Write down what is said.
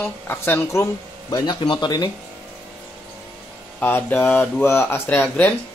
Aksen chrome banyak di motor ini. Ada dua Astrea Grand.